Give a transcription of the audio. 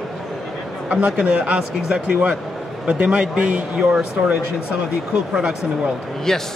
I'm not going to ask exactly what, but they might be your storage in some of the cool products in the world. Yes.